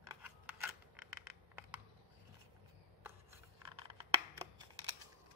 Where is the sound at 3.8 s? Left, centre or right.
Centre.